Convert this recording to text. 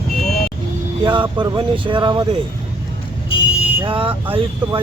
या परभणी शहरामध्ये या आयुक्तबाई.